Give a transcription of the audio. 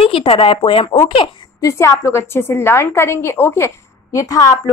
की तरह है पोएम। ओके, तो इसे आप लोग अच्छे से लर्न करेंगे। ओके, ये था आप लोग।